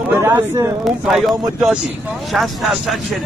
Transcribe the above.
اون پیامو دادیم 60%.